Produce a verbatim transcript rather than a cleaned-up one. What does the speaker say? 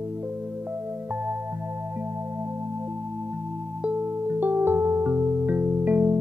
(no speech)